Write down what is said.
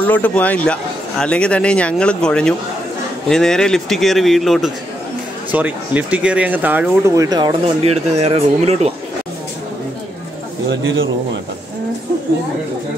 മുകളിലോട്ട് പോകാനില്ല, അല്ലെങ്കിൽ തന്നെ ഞങ്ങളും കുഴഞ്ഞു. ഇനി നേരെ ലിഫ്റ്റിൽ കയറി വീട്ടിലോട്ട്, സോറി ലിഫ്റ്റിൽ കയറി അങ്ങ് താഴോട്ട് പോയിട്ട് അവിടെ നിന്ന് വണ്ടി എടുത്ത് നേരെ റൂമിലോട്ട് പോകാം. ഇത് വലിയൊരു റൂമാണ് കേട്ടോ.